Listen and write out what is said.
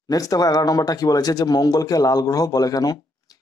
Next দেখো 11 নম্বরটা কি বলেছে যে মঙ্গলকে লাল গ্রহ বলে কেন?